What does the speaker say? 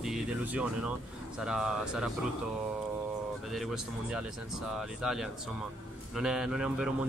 Di delusione, no? Sarà brutto vedere questo mondiale senza l'Italia, insomma, non è un vero mondiale.